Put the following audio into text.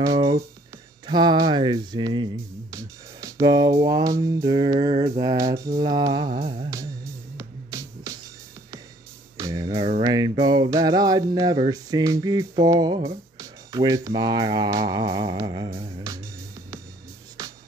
Hypnotizing the wonder that lies in a rainbow that I'd never seen before with my eyes.